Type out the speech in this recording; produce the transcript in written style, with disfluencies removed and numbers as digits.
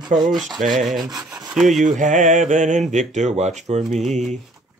Postman, do you have an Invicta watch for me?